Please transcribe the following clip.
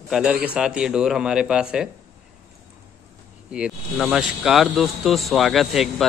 Colour के साथ ये डोर हमारे पास है। ये नमस्कार दोस्तों, स्वागत है एक बार।